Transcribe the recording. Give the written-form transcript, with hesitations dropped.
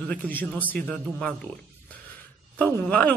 Daquele genocida do Maduro. Então lá eu